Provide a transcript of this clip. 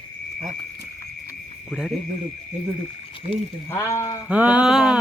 कुठे रे? हे बेडूक, हे बेडूक, हे इथे. हा. हा.